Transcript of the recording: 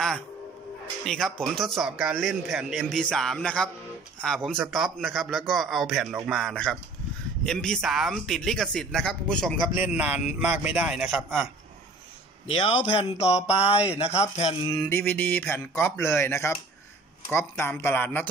นี่ครับผมทดสอบการเล่นแผ่น MP3 นะครับผม stop นะครับแล้วก็เอาแผ่นออกมานะครับ MP3 ติดลิขสิทธิ์นะครับคุณผู้ชมครับเล่นนานมากไม่ได้นะครับ เดี๋ยวแผ่นต่อไปนะครับแผ่น DVD แผ่นก๊อปเลยนะครับ ก๊อปตามตลาดนัด